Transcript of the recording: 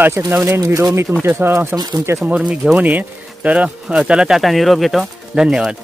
असेच नवनवीन व्हिडिओ मी तुमच्यासमोर मी घेऊन येईन. तर चला तर आता निरोप घेतो. धन्यवाद.